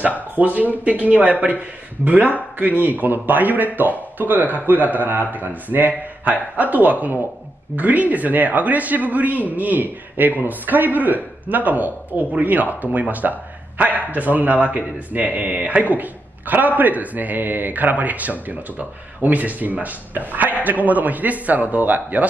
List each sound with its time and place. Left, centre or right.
0.4 s speech: right